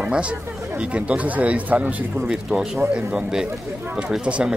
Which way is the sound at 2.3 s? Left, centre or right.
Centre.